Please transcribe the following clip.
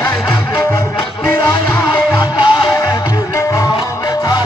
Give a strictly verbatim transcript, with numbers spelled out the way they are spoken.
है जब जब गिराया जाता है फिर पाँव।